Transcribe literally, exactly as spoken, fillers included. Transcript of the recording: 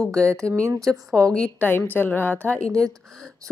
गए थे, मीन्स जब फॉगी टाइम चल रहा था, इन्हें।